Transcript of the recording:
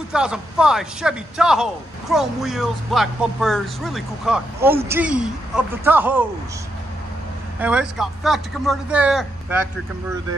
2005 Chevy Tahoe. Chrome wheels, black bumpers, really cool car. OG of the Tahoes. Anyways, got factory converter there, factory converter there.